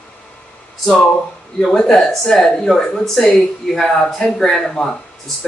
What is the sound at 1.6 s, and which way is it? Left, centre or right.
Speech, centre.